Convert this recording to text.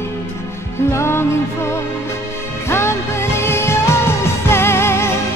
Longing for company, oh,